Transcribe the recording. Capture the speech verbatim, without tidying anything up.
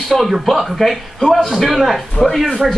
Sold your book, okay? Who else is doing that? What are you doing?